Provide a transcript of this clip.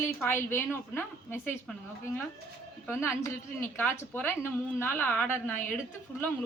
Leaf oil வேணும் அப்படின்னா message பண்ணுங்கள், ஓகேங்களா? இப்போ வந்து 5 லிட்டர் இன்னைக்கு காய்ச்ச போகிறேன். இன்னும் 3 நாள் ஆர்டர் நான் எடுத்து ஃபுல்லாக உங்களுக்கு.